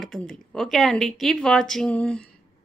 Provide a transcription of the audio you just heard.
Okay అండి, keep watching.